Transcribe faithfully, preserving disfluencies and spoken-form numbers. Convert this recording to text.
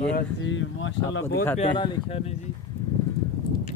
जी माशाल्लाह, बहुत प्यारा लिखा ने जी।